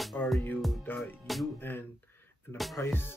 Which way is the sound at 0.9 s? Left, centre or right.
Left.